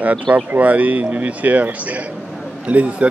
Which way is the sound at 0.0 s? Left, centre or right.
Right.